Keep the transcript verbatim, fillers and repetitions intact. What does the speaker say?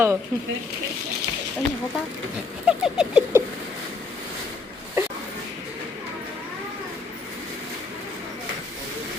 Ano ko pa?